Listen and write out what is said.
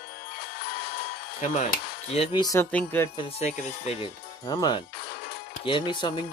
Come on. Give me something good for the sake of this video. Come on. Give me something.